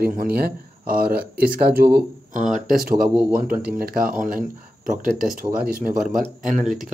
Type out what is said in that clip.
होनी है। और इसका जो टेस्ट होगा वो 120 मिनट का online proctored test होगा, जिसमें वर्बल, एनालिटिकल।